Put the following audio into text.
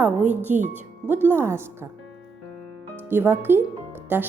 Йдіть, будь ласка. Співаки.